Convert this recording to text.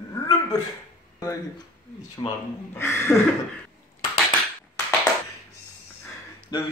Lümber. İçim ağrıdı.